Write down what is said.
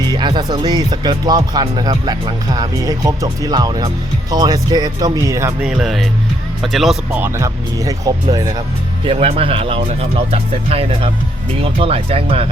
Accessory สเกิร์ตรอบคันนะครับ rack หลังคา มีให้ครบจบที่เรานะครับ ท่อ HKS ก็มีนะครับ นี่เลย Pajero Sport นะครับ มีให้ครบเลยนะครับ เพียงแวะมาหาเรานะครับ เราจัดเซตให้นะครับ มีงบเท่าไหร่แจ้งมา